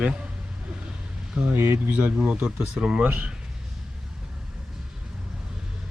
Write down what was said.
Gayet güzel bir motor tasarım var.